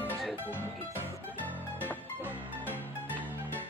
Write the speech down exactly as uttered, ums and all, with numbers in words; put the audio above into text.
Cellphone.